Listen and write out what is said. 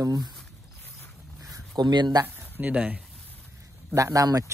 ក៏មានដាក់នេះដែរ ដាក់ដាំមួយ។